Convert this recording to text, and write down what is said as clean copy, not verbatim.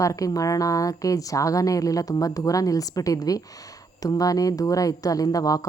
Parking ಮಾಡೋಣಕ್ಕೆ ಜಾಗನೇ ಇರಲಿಲ್ಲ, ತುಂಬ ದೂರ ನಿಲ್ಲಿಸ್ಬಿಟ್ಟಿದ್ವಿ. ತುಂಬಾ ದೂರ ಇತ್ತು ಅಲ್ಲಿಂದ ವಾಕ್.